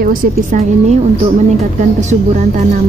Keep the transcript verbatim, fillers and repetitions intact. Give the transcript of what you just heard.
O C pisang ini untuk meningkatkan kesuburan tanaman.